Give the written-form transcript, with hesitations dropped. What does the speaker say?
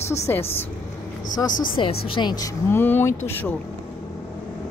Sucesso. Só sucesso, gente. Muito show.